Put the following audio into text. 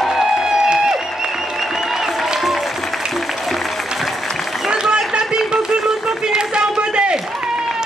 Faisons un clapping pour tout le monde pour finir ça en beauté.